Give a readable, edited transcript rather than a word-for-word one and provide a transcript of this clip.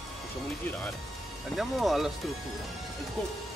Facciamoli girare. Andiamo alla struttura. Let's go.